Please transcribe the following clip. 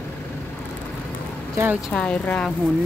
เจ้าชายราหุล